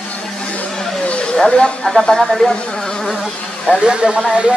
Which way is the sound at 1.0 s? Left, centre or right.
Left.